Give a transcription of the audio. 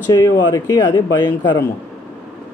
చేయువారికి అది భయంకరము.